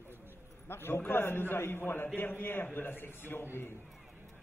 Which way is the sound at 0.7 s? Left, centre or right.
Left.